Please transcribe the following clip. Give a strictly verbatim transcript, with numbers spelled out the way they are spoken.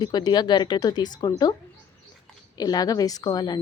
కొద్దిగా గరిటెతో తీసుకుంటూ ఇలాగ వేసుకోవాలండి.